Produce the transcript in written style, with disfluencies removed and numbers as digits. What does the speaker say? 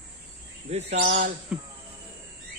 20 साल।